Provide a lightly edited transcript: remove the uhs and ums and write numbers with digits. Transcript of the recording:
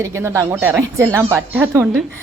ഇരിക്കുന്നുണ്ട്, അങ്ങോട്ട് ഇറങ്ങി ചെല്ലാൻ പറ്റാത്തതുകൊണ്ട്.